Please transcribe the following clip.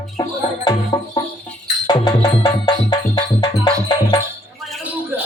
என்ன கூப்பிடு.